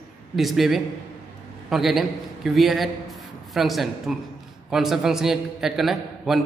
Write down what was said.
Display पे और कहते हैं कि we add function, तो कौन सा फंक्शन ऐड करना है?